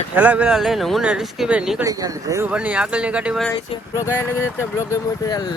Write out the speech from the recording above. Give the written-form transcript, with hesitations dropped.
ઠેલા બેલા લઈને હું ને રિસ્કી ભાઈ નીકળી ગયા ને જયુભાઈની આગળની ગાડી બનાવી છે. બ્લોગ આયા લગી બ્લોગ ગમ્યો તો યાર.